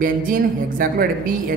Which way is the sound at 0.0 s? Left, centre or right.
Right.